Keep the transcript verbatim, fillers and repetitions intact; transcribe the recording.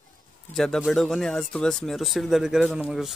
ज्यादा बड़ो कोनी आज तो, बस मेरो सिर दर्द करे तो मगर।